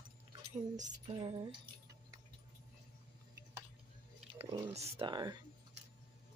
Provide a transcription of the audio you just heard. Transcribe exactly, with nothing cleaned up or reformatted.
Green Star. Green Star.